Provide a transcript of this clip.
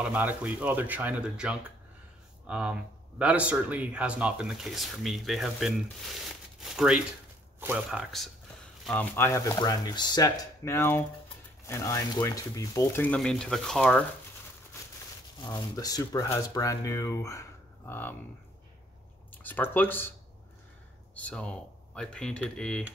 Automatically, oh, they're China, they're junk. That is certainly has not been the case for me. They have been great CoilPAKs. I have a brand new set now, and I'm going to be bolting them into the car. The Supra has brand new spark plugs. So I painted a